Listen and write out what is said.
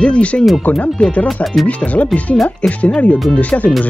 De diseño con amplia terraza y vistas a la piscina, escenario donde se hacen los